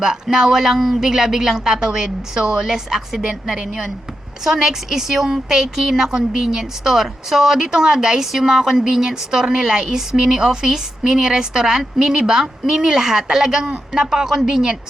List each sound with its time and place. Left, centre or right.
0.0 s speech: centre